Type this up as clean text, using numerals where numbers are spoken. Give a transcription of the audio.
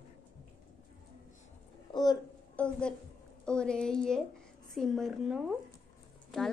और अगर और ये सिमरना।